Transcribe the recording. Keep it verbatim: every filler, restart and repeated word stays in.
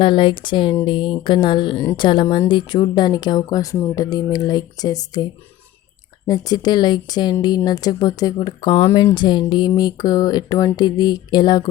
Like చేయండి. ఇంకా నా చాలామంది చూడ్డానికి అవకాశం ఉంటుంది మీరు లైక్ చేస్తే. నచ్చితే లైక్ చేయండి, నచ్చకపోతే కూడా కామెంట్ చేయండి. మీకు ఎటువంటిది ఎలా.